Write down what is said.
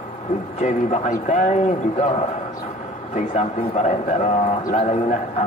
With Chevy Bakaykay dito. Say something pa rin pero lalayo na.